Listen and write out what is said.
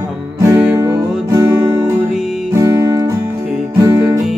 हम में वो दूरी थी कितनी।